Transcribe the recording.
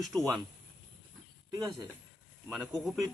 2:1, ঠিক আছে? মানে কোকোপিট।